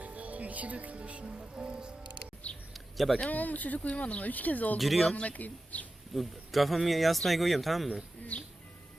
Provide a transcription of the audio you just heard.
İçi dökülüyor şunun, bakar mısın? Ya bak. Ama oğlum bu çocuk uyumadı mı? Üç kez oldu bu Giriyorum. amına koyayım. Kafamı yastığa koyuyorum, tamam mı? Hı.